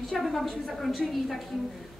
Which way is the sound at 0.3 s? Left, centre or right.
Centre.